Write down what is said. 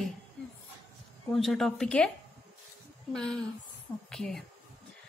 कौन सा टॉपिक है? मैथ्स। ओके।